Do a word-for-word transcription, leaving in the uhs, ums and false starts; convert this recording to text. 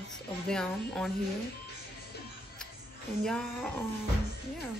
Of them on here. And y'all, um, yeah.